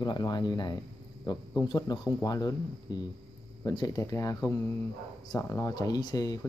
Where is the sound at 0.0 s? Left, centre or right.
Centre.